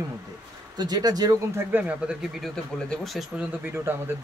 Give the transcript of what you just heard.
মধ্যে। তো যেটা যেরকম থাকবে আমি আপনাদেরকে ভিডিওতে বলে দেবো, শেষ পর্যন্ত ভিডিওটা আমাদের।